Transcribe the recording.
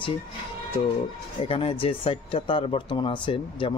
তো এখানে যে সাইডটা তার বর্তমান আছে, যেমন।